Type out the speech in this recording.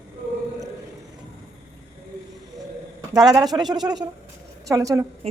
দাঁড়া দাঁড়া, সরে সরে সরে সরে, চলো চলো।